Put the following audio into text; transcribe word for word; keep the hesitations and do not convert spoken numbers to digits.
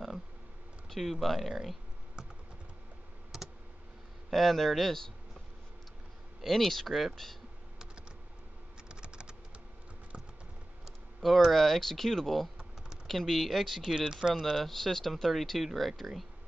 Um, to binary. And there it is. Any script or uh, executable can be executed from the system thirty-two directory.